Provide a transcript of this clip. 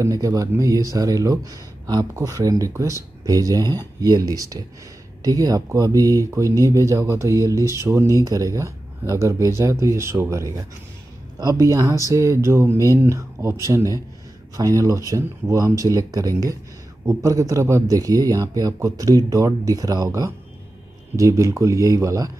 करने के बाद में ये सारे लोग आपको फ्रेंड रिक्वेस्ट भेजे हैं, ये लिस्ट है, ठीक है। आपको अभी कोई नहीं भेजा होगा तो ये लिस्ट शो नहीं करेगा, अगर भेजा है तो ये शो करेगा। अब यहाँ से जो मेन ऑप्शन है, फाइनल ऑप्शन, वो हम सिलेक्ट करेंगे। ऊपर की तरफ आप देखिए, यहाँ पे आपको 3 डॉट दिख रहा होगा, जी बिल्कुल यही वाला।